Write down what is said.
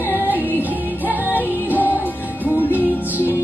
ない光を小道。